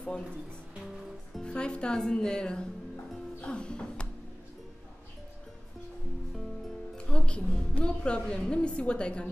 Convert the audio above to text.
Fund it. 5,000 naira. Ah. Okay, no problem. Let me see what I can.